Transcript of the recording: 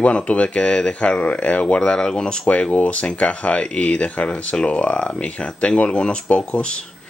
Bueno, tuve que dejar guardar algunos juegos en caja y dejárselo a mi hija. Tengo algunos pocos.